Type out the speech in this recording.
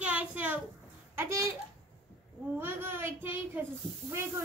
Guys, so I did wiggle right there because it's wiggle.